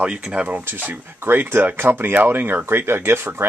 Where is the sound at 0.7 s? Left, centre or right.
Right.